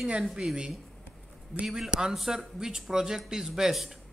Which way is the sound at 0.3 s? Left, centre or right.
Centre.